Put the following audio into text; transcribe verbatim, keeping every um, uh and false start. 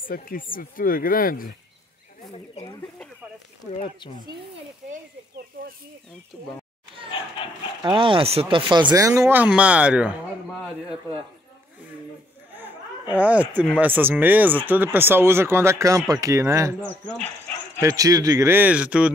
Isso aqui, estrutura grande. Que ótimo. Sim, ele fez, ele cortou aqui. Muito bom. Ah, você está fazendo um armário. Um armário, é para... Ah, tem essas mesas, tudo o pessoal usa quando acampa aqui, né? Quando acampa. Retiro de igreja, tudo.